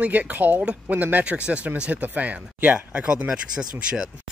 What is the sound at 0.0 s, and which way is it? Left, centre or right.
Speech, right.